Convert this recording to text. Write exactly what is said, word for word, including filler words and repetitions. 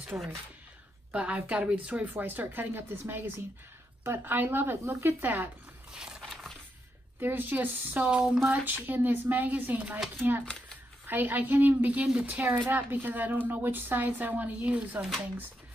Story. But I've got to read the story before I start cutting up this magazine. But I love it. Look at that. There's just so much in this magazine. I can't, I, I can't even begin to tear it up because I don't know which sides I want to use on things.